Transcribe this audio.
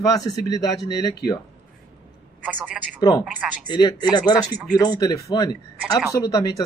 A acessibilidade nele aqui, ó. Pronto. Ele agora virou um telefone absolutamente.